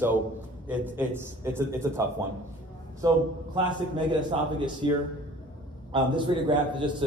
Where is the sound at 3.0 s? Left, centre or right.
Centre.